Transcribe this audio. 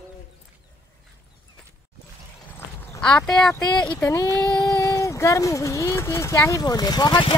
आते आते इतनी गर्मी हुई कि क्या ही बोले, बहुत।